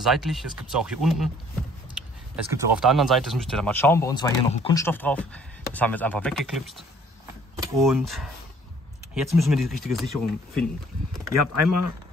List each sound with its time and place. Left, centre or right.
0.0 s speech: centre
11.3 s speech: right